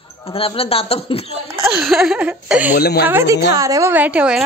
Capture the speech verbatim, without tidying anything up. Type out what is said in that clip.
अपने अपने दांतों बोले हमें दिखा रहे वो बैठे हुए।